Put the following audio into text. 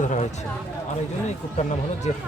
ধরা হয়েছে। আর এই জন্য এই কূপটার নাম হলো।